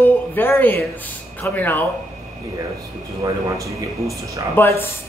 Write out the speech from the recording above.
Variants coming out. Yes, which is why they want you to get booster shots. But